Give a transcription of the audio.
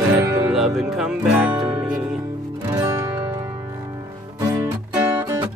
Let the lovin' come back to me.